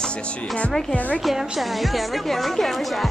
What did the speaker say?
Yes, she is. Camera, camera, camera shy. Camera, camera, camera shy.